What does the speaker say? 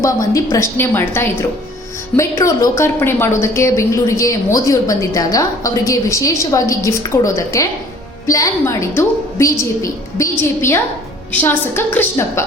ಮಂದಿ ಪ್ರಶ್ನೆ ಮಾಡ್ತಾ ಇದ್ರು. ಮೆಟ್ರೋ ಲೋಕಾರ್ಪಣೆ ಮಾಡೋದಕ್ಕೆ ಬೆಂಗಳೂರಿಗೆ ಮೋದಿಯವರು ಬಂದಿದ್ದಾಗ ಅವರಿಗೆ ವಿಶೇಷವಾಗಿ ಗಿಫ್ಟ್ ಕೊಡೋದಕ್ಕೆ ಪ್ಲಾನ್ ಮಾಡಿದ್ದು ಬಿಜೆಪಿಯ ಶಾಸಕ ಕೃಷ್ಣಪ್ಪ.